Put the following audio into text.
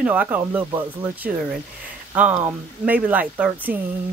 You know, I call them little bucks, little children. Maybe like 13.